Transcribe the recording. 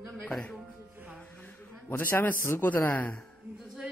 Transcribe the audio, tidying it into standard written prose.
快点！我在下面吃过的啦。